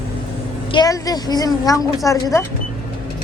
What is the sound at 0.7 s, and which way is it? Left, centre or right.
A woman's voice, centre.